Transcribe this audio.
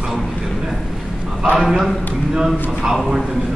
하고 있기 때문에 빠르면 금년 4, 5월 되면.